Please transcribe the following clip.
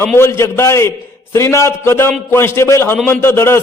Amol Jagdale, Srinath Kadam, constable Hanumant Dadas.